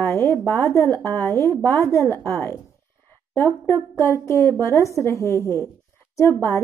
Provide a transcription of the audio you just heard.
आए बादल आए बादल आए, टप टप करके बरस रहे हैं। जब बारिश।